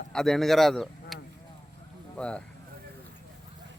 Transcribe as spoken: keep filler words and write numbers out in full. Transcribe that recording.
ಅದು ಹೆಣ್ಗರ ಅದು. ವಾ.